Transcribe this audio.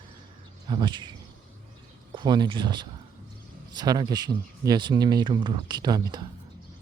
아버지, 구원해 주소서. 살아계신 예수님의 이름으로 기도합니다.